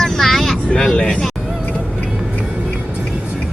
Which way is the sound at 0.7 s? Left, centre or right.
Left.